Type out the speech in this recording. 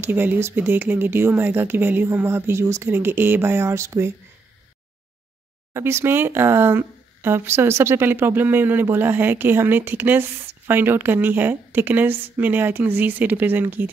की वैल्यूज़ भी देख लेंगे। डी ओमेगा की वैल्यू हम वहाँ पे यूज़ करेंगे ए bye are square. अब इसमें सबसे पहले प्रॉब्लम में उन्होंने बोला है कि हमने thickness find out करनी है। थिकनेस मैंने I think जी से रिप्रेजेंट की थी।